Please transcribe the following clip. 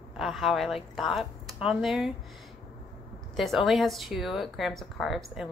How I like that on there. This only has 2 grams of carbs and